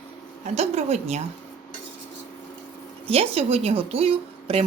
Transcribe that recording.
Доброго дня! Я сьогодні готую.